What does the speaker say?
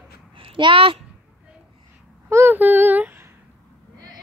Ja. Woehoe.